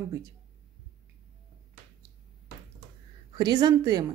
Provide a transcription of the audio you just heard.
Быть. Хризантемы.